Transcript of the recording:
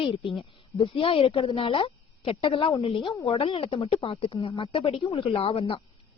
இருப்பீங்க. பிஸியா இருக்கிறதுனால கெட்டதெல்லாம் ஒண்ணும் இல்லைங்க. உங்க உடல் நலத்தை மட்டும் பாத்துக்குங்க, மற்றபடிக்கு உங்களுக்கு லாபம் தான்.